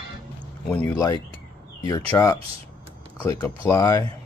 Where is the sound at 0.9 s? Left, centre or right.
Centre.